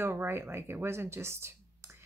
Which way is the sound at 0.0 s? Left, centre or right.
Right.